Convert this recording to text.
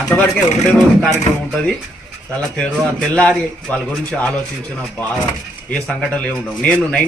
అంతవరకే ఒకటే రోజు కార్యక్రమం ఉంటుంది. తెల్లారి వాళ్ళ గురించి ఆలోచించిన బాధ ఏ సంఘటనలు ఏమి ఉండవు. నేను.